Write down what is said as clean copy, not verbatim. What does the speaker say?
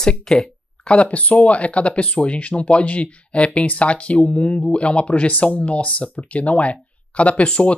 Quer. Cada pessoa é cada pessoa. A gente não pode pensar que o mundo é uma projeção nossa, porque não é. Cada pessoa